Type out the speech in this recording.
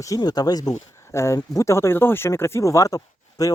Хімію та весь бруд. Будьте готові до того, що мікрофібру варто.